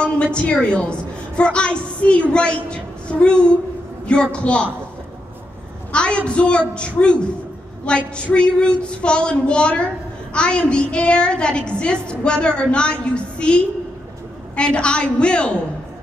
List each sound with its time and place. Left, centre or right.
0.0 s a woman's voice: centre
5.9 s a woman's voice: centre